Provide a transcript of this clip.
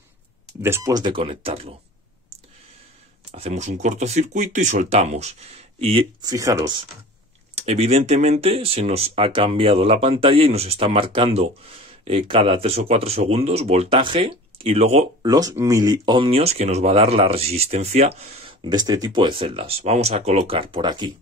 Después de conectarlo, hacemos un cortocircuito y soltamos. Y fijaros, evidentemente se nos ha cambiado la pantalla y nos está marcando cada 3 o 4 segundos voltaje y luego los miliohmios que nos va a dar la resistencia de este tipo de celdas. Vamos a colocar por aquí.